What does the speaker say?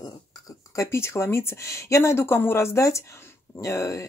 Копить, хламиться. Я найду, кому раздать.